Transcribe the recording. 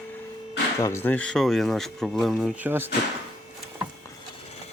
Так, знайшов я наш проблемний участок.